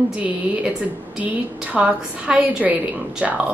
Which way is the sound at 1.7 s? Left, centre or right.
Centre.